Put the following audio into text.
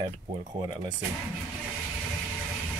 Had to pull the cord out. Let's see.